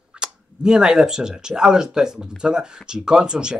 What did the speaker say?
Nie najlepsze rzeczy, ale że to jest odwrócone, czyli kończą się.